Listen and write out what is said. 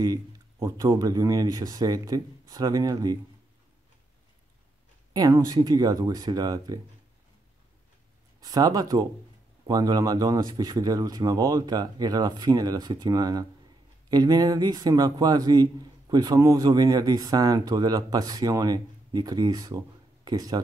Ottobre 2017 sarà venerdì. E hanno un significato queste date. Sabato, quando la Madonna si fece vedere l'ultima volta, era la fine della settimana e il venerdì sembra quasi quel famoso venerdì santo della passione di Cristo che è stato.